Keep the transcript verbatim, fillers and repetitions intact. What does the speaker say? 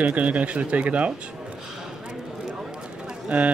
You can, you can actually take it out.